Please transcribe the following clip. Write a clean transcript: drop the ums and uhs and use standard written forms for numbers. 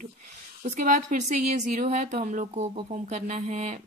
उसके बाद फिर से ये 0 है तो हम लोग को परफॉर्म करना है।